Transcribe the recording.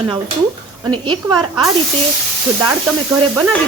બનાવશું. અને એકવાર આ રીતે જો દાળ તમે ઘરે બનાવી.